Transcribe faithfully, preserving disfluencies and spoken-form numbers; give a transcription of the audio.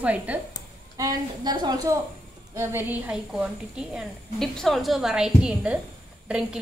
ആയിട്ട്. And there is also very high quantity and dips also variety ഉണ്ട് ഡ്രിങ്കിൽ.